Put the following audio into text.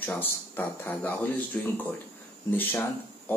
जा सकता था। Rahul is doing good. Nishant.